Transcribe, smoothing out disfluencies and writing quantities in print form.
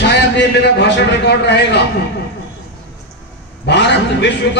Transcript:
शायद ये मेरा भाषण रिकॉर्ड रहेगा। भारत विश्व का।